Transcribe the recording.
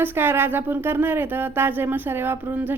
नमस्कार, आज आपण करणार आहे तर ताजे मसाले वापरून.